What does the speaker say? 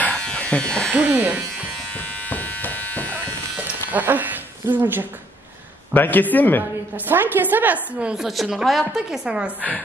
Durmuyor. Aa, durmayacak. Ben keseyim mi? Yeter. Sen kesemezsin onun saçını. Hayatta kesemezsin.